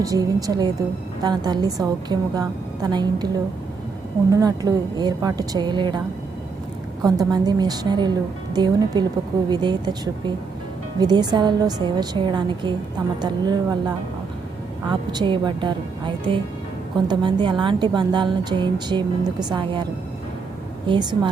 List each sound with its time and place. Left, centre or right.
0.0 s a woman's voice: centre
7.0 s a woman's voice: centre